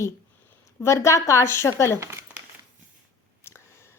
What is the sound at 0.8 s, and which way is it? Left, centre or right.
A woman's voice, left.